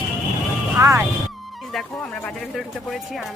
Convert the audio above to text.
আয়। দেখো, আমরা বাজারের ভিতরে ঢুকে পড়েছি আর।